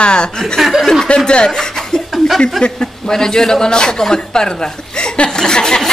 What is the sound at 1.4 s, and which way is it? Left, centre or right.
A man's voice, centre.